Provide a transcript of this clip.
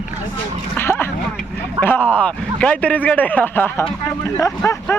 हा, काहीतरीच गडे.